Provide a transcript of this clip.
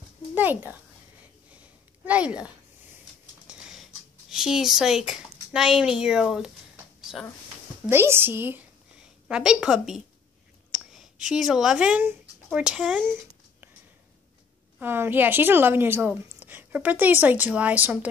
Lila. Lila. She's like not even a year old. So, Lacey, my big puppy. She's 11 or 10. Yeah, she's 11 years old. Her birthday is like July something.